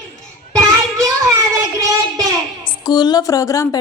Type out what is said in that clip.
Thank you. Have a great day. స్కూల్లో programme.